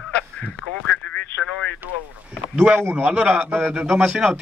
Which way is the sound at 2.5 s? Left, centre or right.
Right.